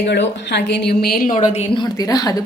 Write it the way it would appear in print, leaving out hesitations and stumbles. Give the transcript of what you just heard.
ಹಾಗೆ ನೀವು ಮೇಲ್ ನೋಡೋದು ಏನು ನೋಡ್ತೀರಾ ಅದು.